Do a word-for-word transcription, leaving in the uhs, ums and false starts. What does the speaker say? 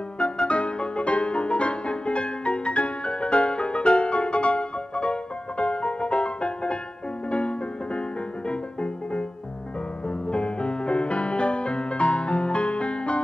(no speech)